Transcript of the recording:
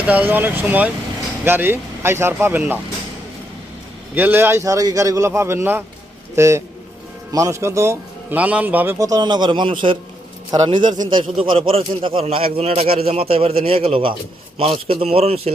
দেখা যায় অনেক সময় গাড়ি আইসার পাবেন না, গেলে আইসার এই গাড়িগুলো পাবেন না। তে মানুষ কিন্তু নানানভাবে প্রতারণা করে মানুষের, তারা নিজের চিন্তায় শুধু করে, পরের চিন্তা করে না। একজন একটা গাড়ি যে মাথায় বাড়িতে নিয়ে গেল গা, মানুষ কিন্তু মরণশীল।